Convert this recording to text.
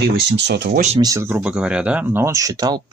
3880, грубо говоря, да, но он считал.